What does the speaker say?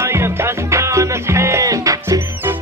استانس حيل.